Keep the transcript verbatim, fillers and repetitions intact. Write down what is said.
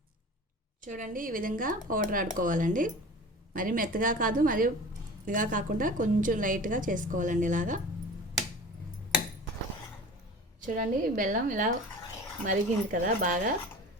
చూడండి, ఈ విధంగా పౌడర్ ఆడుకోవాలండి. మరి మెత్తగా కాదు, మరి ఇదిగా కాకుండా కొంచెం లైట్గా చేసుకోవాలండి ఇలాగా. చూడండి, బెల్లం ఇలా మరిగింది కదా బాగా.